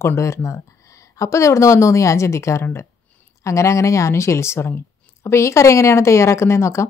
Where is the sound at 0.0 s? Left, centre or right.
Left.